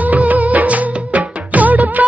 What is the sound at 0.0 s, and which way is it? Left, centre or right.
Music, right.